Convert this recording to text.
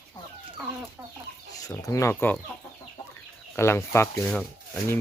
ส่วนข้างนอกก็ กำลังฟักอยู่นะครับ อันนี้